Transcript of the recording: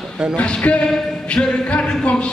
Parce que je regarde comme